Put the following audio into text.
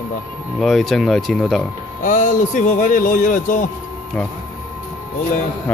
攞去蒸攞去煎都得啊。啊，陸師傅快啲攞嘢嚟裝。啊！好靚。